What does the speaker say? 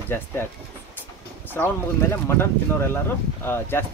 ಜಾಸ್ತಿ ಆಗ್ತದೆ. ಶ್ರಾವಣ ಮುಗಿದ ಮೇಲೆ ಮಟನ್ ತಿನ್ನೋರೆಲ್ಲರೂ ಜಾಸ್ತಿ.